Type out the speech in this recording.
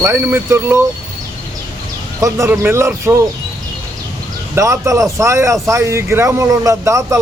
Line మిత్రులు, కొందరు millers, దాతల సాయి ఈ గ్రామంలో ఉన్న దాతల.